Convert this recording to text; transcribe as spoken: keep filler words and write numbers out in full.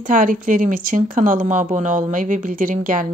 Tariflerim için kanalıma abone olmayı ve bildirim gelmeyi